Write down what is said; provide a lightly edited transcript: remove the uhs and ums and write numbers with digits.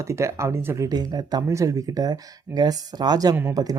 அப்படின்னு சொல்லிட்டு எங்கள் தமிழ் செல்வி கிட்ட இங்கே ராஜாங்கமும் பார்த்தீங்கன்னா.